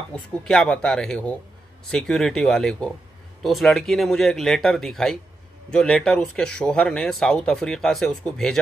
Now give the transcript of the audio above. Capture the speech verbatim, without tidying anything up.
उसको क्या बता रहे हो सिक्योरिटी वाले को? तो उस लड़की ने मुझे एक लेटर दिखाई, जो लेटर उसके शोहर ने साउथ अफ्रीका से उसको भेजा।